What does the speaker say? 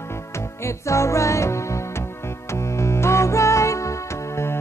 It's alright, alright.